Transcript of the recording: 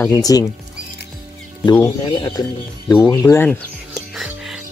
จริงๆ ดู เพื่อน